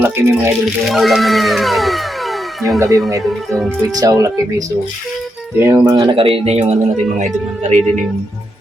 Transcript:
Lucky Me, mga idol. Ito yung ulam namin ngayon, mga idol. Ngayong gabi, mga idol. Itong Quick Chow Lucky Me. So ito yung mga nakaready na yung ano natin, mga idol. Nakaready na yung